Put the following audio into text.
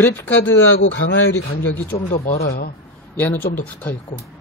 그래픽카드하고 강화유리 간격이 좀 더 멀어요. 얘는 좀 더 붙어 있고.